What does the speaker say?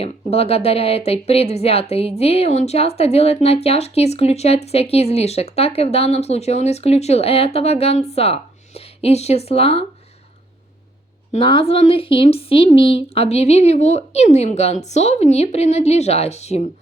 Благодаря этой предвзятой идее он часто делает натяжки и исключает всякий излишек. Так и в данном случае он исключил этого гонца из числа названных им семи, объявив его иным гонцом, не принадлежащим.